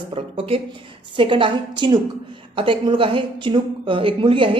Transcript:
Okay, second आहे Chinook. आता एक मुलगा आहे चिनूक, एक मुलगी आहे.